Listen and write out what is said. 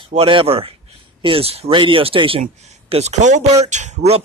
Whatever, his radio station, because Colbert.